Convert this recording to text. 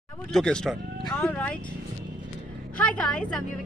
Okay, start. All right. Hi guys, I'm Yuvika.